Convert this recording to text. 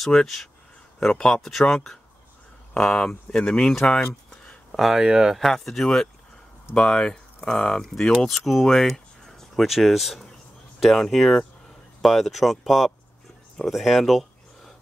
Switch. That'll pop the trunk. In the meantime, I have to do it by the old school way, which is down here by the trunk pop or the handle.